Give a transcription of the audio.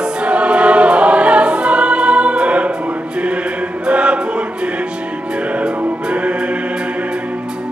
É porque te quero bem.